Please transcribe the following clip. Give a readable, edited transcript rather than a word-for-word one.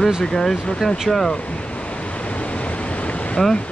What is it, guys? What kind of trout? Huh?